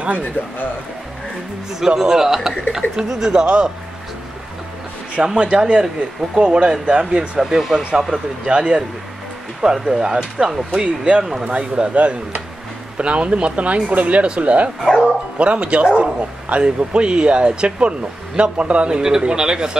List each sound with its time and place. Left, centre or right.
2.0 s speech: centre
5.1 s a man's voice: right
8.1 s a man's voice: centre